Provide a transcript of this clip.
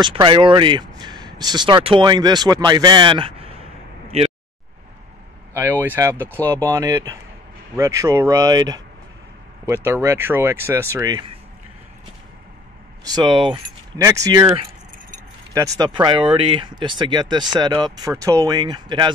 First priority is to start towing this with my van. You know, I always have the club on it, RetroRide with the retro accessory. So next year, that's the priority, is to get this set up for towing.